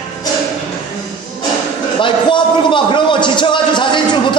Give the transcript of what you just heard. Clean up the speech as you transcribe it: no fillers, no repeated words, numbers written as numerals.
막 코어 풀고 막 그런 거 지쳐가지고 자세 집중 못.